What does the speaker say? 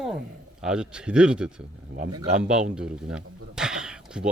아주 제대로 됐어요. 완바운드로 그냥 탁 9번.